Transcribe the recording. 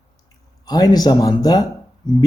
Aynı zamanda.